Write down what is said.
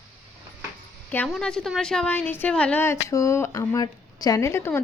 কেমন আছো তোমরা সবাই? নিশ্চয়ই ভালো আছো। আমার চ্যানেলে তোমাদের।